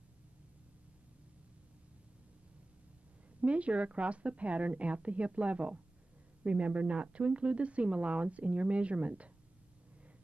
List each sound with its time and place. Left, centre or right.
3.3 s speech: right